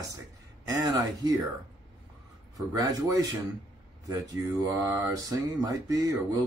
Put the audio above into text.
And I hear for graduation that you are singing, might be or will